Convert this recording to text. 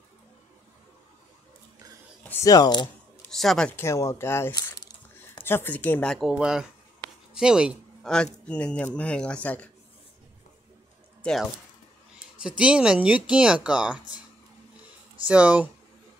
So, sorry about the camera, guys. Sorry for the game back over. So anyway, hang on a sec. There. So this is my new game I got. So,